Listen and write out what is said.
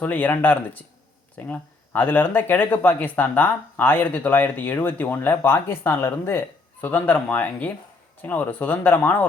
சொல்லி இரண்டாக இருந்துச்சு. சரிங்களா? அதில் இருந்த கிழக்கு பாகிஸ்தான் தான் 1971 பாகிஸ்தான்லேருந்து சுதந்திரம் வாங்கி, சரிங்களா, ஒரு சுதந்திரமான ஒரு